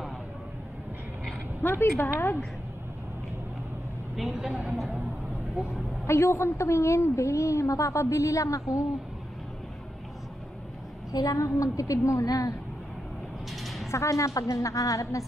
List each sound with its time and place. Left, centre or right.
1.6 s speech: left
4.2 s a woman's voice: centre
5.7 s a woman's voice: left
11.1 s a woman's voice: left
13.5 s a sound: centre
13.8 s a woman's voice: left